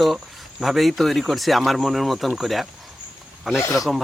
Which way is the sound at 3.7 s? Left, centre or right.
Centre.